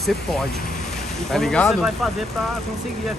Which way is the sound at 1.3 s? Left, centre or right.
Centre.